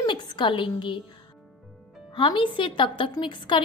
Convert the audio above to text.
Mix कर लेंगे। हम इसे तब तक मिक्स करेंगे।